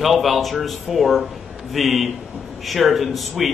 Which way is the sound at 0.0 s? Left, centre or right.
Centre.